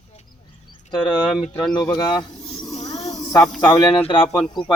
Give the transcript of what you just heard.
तर मित्रांनो बघा, साप चावल्यानंतर आपण खूप.